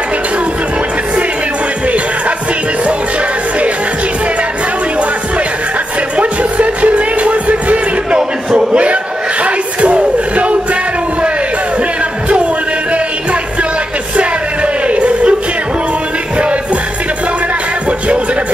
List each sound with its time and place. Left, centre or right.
6.1 s music: right
8.2 s a sound: right
9.4 s music: right
14.1 s music: right
17.8 s music: right